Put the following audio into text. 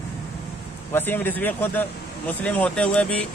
वसीम रिजवी खुद मुस्लिम होते हुए भी।